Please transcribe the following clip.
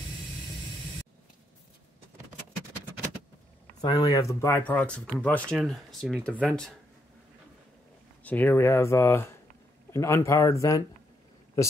Finally, I have the byproducts of combustion, so you need to vent. So here we have an unpowered vent. This